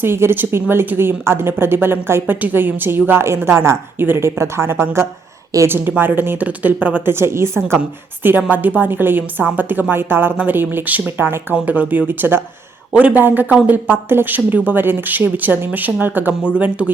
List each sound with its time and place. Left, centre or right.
0.0 s a woman's voice: right
7.8 s a woman's voice: right
12.9 s a woman's voice: centre